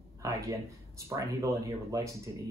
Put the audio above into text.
Hi again, it's Brian Heavilin here with Lexington